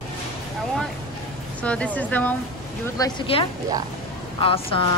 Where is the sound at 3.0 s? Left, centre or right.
Centre.